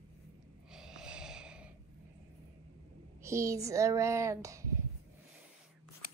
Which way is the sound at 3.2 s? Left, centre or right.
Centre.